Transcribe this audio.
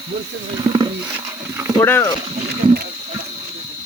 ওটা।